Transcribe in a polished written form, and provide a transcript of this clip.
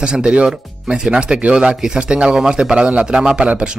Anterior, mencionaste que Oda quizás tenga algo más deparado en la trama para el personaje.